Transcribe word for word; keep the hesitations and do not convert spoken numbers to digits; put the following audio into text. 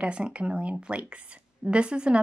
Iridescent Chameleon Flakes. This is another